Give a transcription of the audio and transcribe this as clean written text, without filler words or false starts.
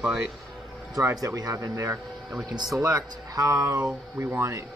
Drives that we have in there, and we can select how we want it.